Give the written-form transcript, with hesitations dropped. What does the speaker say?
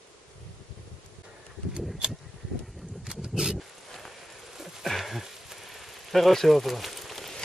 Хороший вопрос.